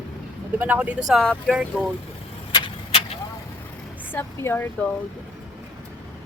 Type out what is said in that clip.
Duman ako dito sa Puregold. Sa Puregold.